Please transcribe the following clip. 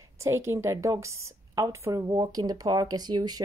taking their dogs out for a walk in the park as usual.